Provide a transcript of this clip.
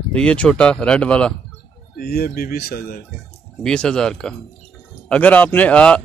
तो ये छोटा रेड वाला? ये भी 20,000 का। 20,000 का। अगर आपने